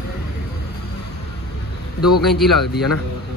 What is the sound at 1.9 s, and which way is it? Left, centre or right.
Speech, left.